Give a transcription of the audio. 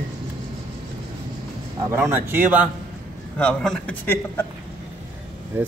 Habrá una chiva. Habrá una chiva.